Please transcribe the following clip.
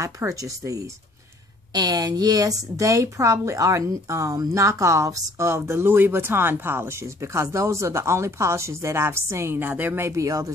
I purchased these. And yes, they probably are knockoffs of the Louis Vuitton polishes, because those are the only polishes that I've seen. Now, there may be others.